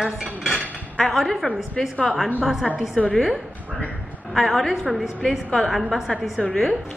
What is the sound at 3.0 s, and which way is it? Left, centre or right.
Speech, centre.